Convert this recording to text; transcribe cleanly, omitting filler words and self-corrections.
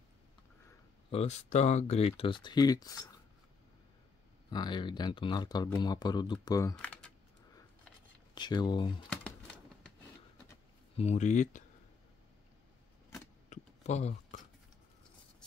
Ăsta, Greatest Hits. A, evident, un alt album a apărut după ce o murit. Tupac.